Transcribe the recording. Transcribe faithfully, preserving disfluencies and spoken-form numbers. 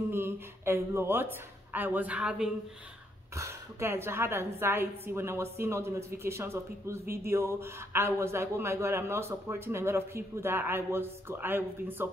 Me a lot. I was having, guys, I had anxiety when I was seeing all the notifications of people's video. I was like, oh my god, I'm not supporting a lot of people that I was I've been supporting.